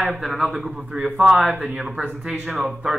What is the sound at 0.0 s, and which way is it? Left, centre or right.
Speech, centre.